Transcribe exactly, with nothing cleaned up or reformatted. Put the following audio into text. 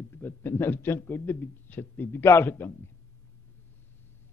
পারতেন না, উচ্চারণ করলে সত্যি বিকার হতাম।